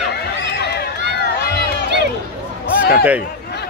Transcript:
Escanteio.